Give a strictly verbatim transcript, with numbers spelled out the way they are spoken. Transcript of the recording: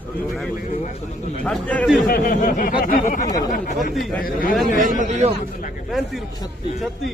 इकतीस, बत्तीस, पैंतीस, छत्तीस। छत्तीस।